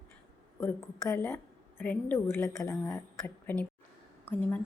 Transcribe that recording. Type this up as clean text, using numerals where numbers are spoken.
ஒரு குக்கரில் 2 உருளைக்கிழங்க கட் பண்ணி கொஞ்சமாக.